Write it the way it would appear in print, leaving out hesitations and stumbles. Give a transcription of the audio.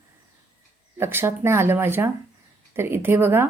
लक्षात नाही आलं माझ्या. तर इथे बघा.